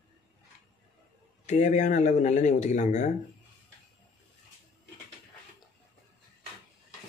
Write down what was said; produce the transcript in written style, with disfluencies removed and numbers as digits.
தேவையான அளவு நல்லெண்ணெய் ஊற்றிக்கலாங்க.